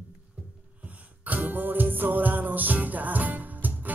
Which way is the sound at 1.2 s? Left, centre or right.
Right.